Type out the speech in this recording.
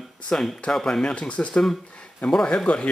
Same tailplane mounting system, and what I have got here